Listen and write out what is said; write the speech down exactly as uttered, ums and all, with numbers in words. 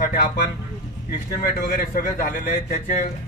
आपण एस्टिमेट वगैरे सगळं झालेलं आहे. त्याचे.